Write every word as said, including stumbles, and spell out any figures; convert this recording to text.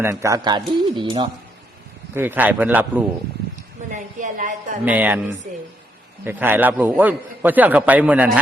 นั่นก็อากาศดีดีเนาะ คือข่ายเพิ่นรับรู้ มื้อนั้นเกียร์หลายตอน แมน พิเศษ คล้ายๆรับรู้โอ้ยพอเที่ยงเข้าไปมื้อนั้น